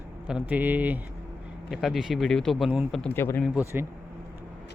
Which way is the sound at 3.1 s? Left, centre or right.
Left.